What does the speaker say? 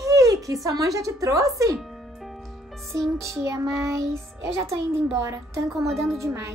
Henrique, sua mãe já te trouxe? Sim, tia, mas eu já tô indo embora. Tô incomodando demais.